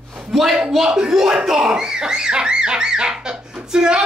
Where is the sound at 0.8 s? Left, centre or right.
Centre.